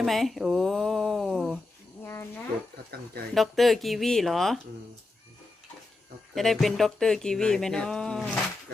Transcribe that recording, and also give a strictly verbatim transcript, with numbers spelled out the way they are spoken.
ไหมโอ้ จบถ้าตั้งใจ ด็อกเตอร์กีวีเหรอ อืม จะได้เป็นด็อกเตอร์กีวีไหมเนาะ?